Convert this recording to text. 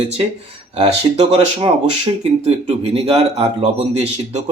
হয়েছে। সিদ্ধ করার সময় অবশ্যই কিন্তু একটু ভিনেগার আর লবণ দিয়ে সিদ্ধ।